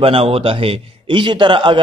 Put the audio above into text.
बना होता है। इसी तरह अगर।